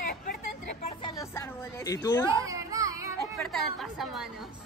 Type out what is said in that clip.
Experta en treparse a los árboles. ¿Y tú? Yo, de verdad, experta en pasamanos.